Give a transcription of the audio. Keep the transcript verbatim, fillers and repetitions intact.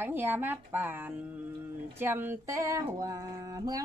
เฮียมาป่านจำแต่หัวเมือง.